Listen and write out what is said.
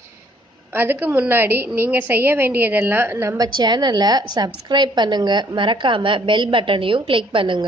அதுக்கு முன்னாடி நீங்கள் செய்ய வேண்டியதெல்லாம் நம்ம சேனலை சப்ஸ்கிரைப் பண்ணுங்கள், மறக்காமல் பெல் பட்டனையும் கிளிக் பண்ணுங்கள்.